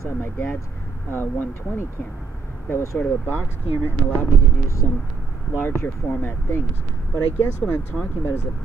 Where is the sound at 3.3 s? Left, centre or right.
Right.